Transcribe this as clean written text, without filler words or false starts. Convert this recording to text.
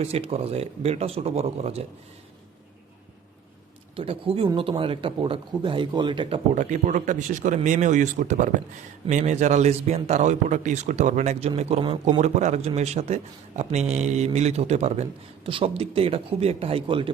Set করা যায়, বেল্টটা ছোটো বড় করা যায়। তো এটা খুবই উন্নত মানের একটা প্রোডাক্ট, খুবই হাই কোয়ালিটি একটা প্রোডাক্ট। এই প্রোডাক্টটা বিশেষ করে মেয়ে মেয়েও ইউজ করতে পারবেন। মেয়ে মেয়ে যারা লেসবিয়ান তারাও এই প্রোডাক্ট ইউজ করতে পারবেন। একজন মেয়ে কোমরে পরে আরেকজন মেয়ের সাথে আপনি মিলিত হতে পারবেন। তো সব দিক থেকে এটা খুবই একটা হাই কোয়ালিটি।